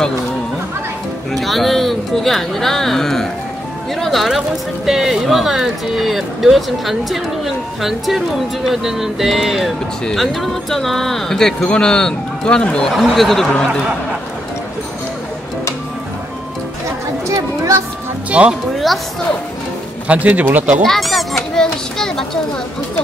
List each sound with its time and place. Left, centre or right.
1.3 s speech: centre
12.9 s speech: centre
17.3 s music: right
18.3 s speech: centre
20.1 s speech: right
20.8 s speech: centre
21.5 s children playing: centre